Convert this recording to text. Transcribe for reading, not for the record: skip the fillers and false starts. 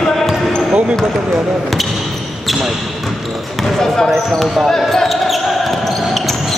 Oh, may bato ni ano? Mike. Parehas ng ugali.